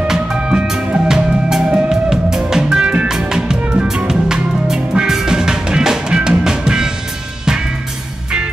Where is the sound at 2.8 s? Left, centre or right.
Right.